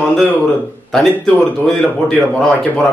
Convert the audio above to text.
வந்து ஒரு தனித்து ஒரு தொகுதியில போட்டியிட போறோம், வைக்க போறோம்.